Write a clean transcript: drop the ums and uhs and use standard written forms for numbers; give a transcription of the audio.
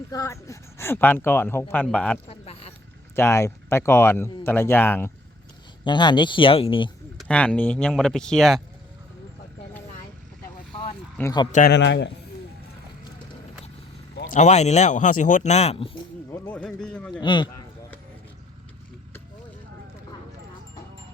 ก่อน พันก่อน 6,000 บาท พันบาท จ่ายไปก่อนแต่ละอย่าง ยังห่านยายเขียวอีกนี่ห่านนี้ยังบ่ได้ไปเคลียร์ ขอบใจละลายๆขอบใจอวยพร ขอบใจหลายๆ เอาไว้นี่แล้วเฮาสิฮดน้ำ รถแห้งดียังไง อืม